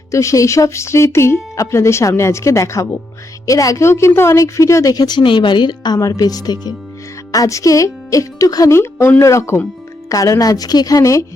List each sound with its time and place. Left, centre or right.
0.1 s speech: left
5.0 s a woman's voice: left
6.0 s speech: left
7.3 s speech: left
8.7 s speech: left